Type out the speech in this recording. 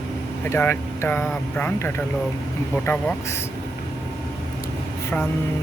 এটা আরেকটা ব্র্যান্ড, এটা হলো বোটা বক্স।